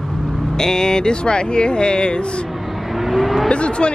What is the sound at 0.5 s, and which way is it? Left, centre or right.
Speech, centre.